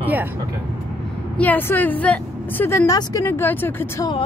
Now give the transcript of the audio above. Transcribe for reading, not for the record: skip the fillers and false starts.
Yeah. Okay. Yeah, so then that's going to go to Qatar.